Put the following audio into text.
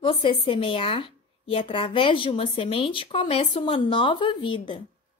Você semear e através de uma semente começa uma nova vida.